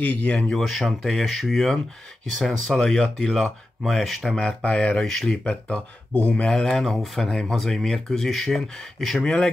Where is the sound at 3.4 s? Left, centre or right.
Centre.